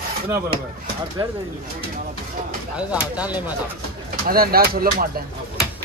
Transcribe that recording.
என்ன போற? அவர் பேர் தெரியும். அதுதான் சேனல் நேம் அதான். அதான்டா சொல்ல மாட்டேன்.